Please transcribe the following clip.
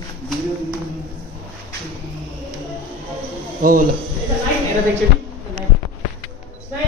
हो ल। हेर एकचोटि।